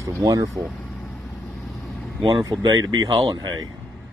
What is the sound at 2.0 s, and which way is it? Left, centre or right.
Vehicle, centre.